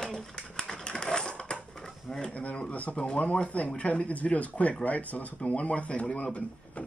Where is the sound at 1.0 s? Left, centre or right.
Left.